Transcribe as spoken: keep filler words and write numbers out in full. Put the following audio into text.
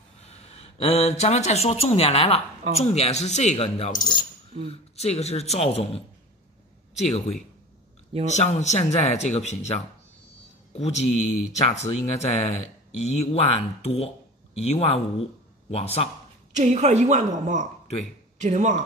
嗯，咱们再说重点来了，重点是这个，你知道不？嗯。这个是赵总，这个贵，像现在这个品相，估计价值应该在一万多，一万五往上。这一块一万多吗？对。真的吗？